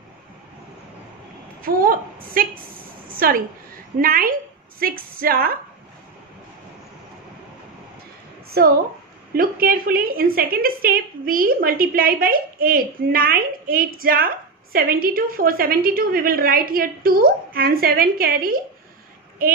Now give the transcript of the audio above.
4 6 sorry 9 6 ja. So look carefully, in second step we multiply by 8. 9 8 ja 72. For 72 we will write here 2 and 7 carry.